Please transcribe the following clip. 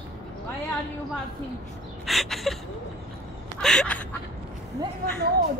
Why are you barking? Never know.